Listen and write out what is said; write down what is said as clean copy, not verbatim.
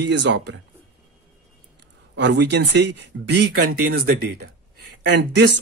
Is operand, or we can say B contains the data, and this